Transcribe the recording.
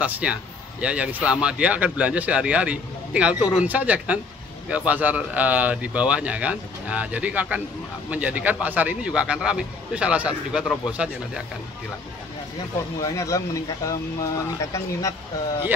Atasnya ya, yang selama dia akan belanja sehari-hari, tinggal turun saja kan ke pasar di bawahnya kan. Nah, jadi akan menjadikan pasar ini juga akan ramai. Itu salah satu juga terobosan yang nanti akan dilakukan. Ya, artinya formulanya adalah meningkatkan minat. Iya.